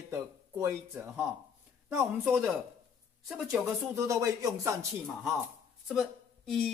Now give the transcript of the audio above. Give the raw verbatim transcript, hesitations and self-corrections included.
的规则哈。那我们说的，是不是九个数字都会用上去嘛？哈，是不是一？